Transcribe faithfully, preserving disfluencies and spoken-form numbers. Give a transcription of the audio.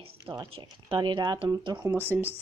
Stoleček. Tady já tomu trochu musím.